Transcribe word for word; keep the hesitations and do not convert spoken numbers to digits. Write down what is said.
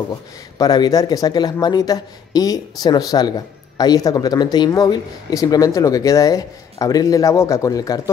Para evitar que saque las manitas y se nos salga. Ahí está completamente inmóvil y simplemente lo que queda es abrirle la boca con el cartón.